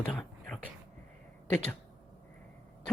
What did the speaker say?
이렇게 됐죠?